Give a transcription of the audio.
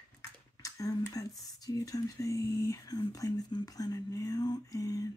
Um, I've had studio time today. I'm playing with my planner now and.